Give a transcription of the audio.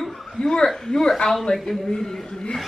You were out like immediately.